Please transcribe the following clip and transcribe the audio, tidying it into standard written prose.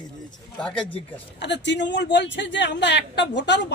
তাকে জিজ্ঞাসা। আচ্ছা, তৃণমূল বলছে যে আমরা একটা ভোটারও।